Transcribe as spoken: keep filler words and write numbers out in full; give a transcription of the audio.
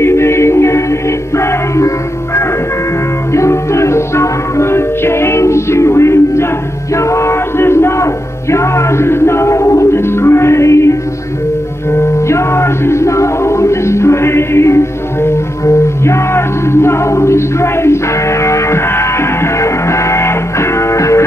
Leaving any place. If the summer changes to winter, yours is no, yours is no disgrace. Yours is no disgrace. Yours is no disgrace.